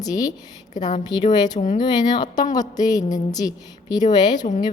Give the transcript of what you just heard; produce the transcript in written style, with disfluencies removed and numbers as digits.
그 다음 비료의 종류에는 어떤 것들이 있는지, 비료의 종류.